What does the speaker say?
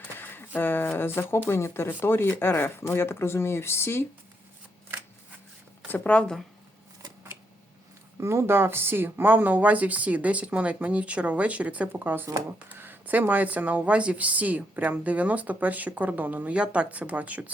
Захоплені території РФ. Ну, я так розумію, всі. Це правда? Ну да, всі. Мав на увазі всі. 10 монет. Мені вчора ввечері це показувало. Це мається на увазі всі, прям 91 кордони. Ну, я так це бачу.